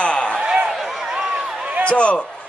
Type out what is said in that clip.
So.